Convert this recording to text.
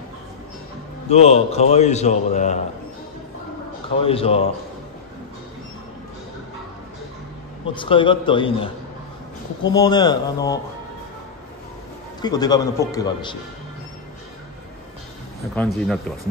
どう？かわいいでしょ、これ。かわいいでしょ。もう使い勝手はいいね。ここもね、結構デカめのポッケがあるし、な感じになってます。